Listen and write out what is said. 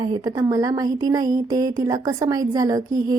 आहेत. आता मला माहिती नाही ते तिला कसं माहीत झालं की हे.